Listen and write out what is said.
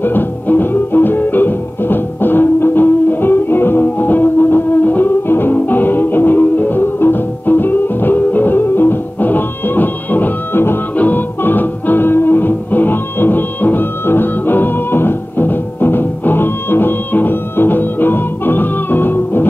(no speech)